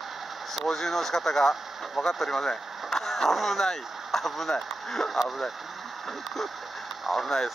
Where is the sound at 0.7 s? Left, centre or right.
Centre.